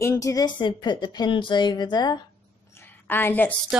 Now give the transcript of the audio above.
Into this and put the pins over there. And let's start.